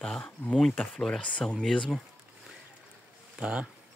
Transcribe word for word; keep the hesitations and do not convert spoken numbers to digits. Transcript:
Tá? Muita floração mesmo, tá?